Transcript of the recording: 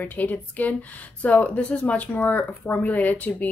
Irritated skin. So this is much more formulated to be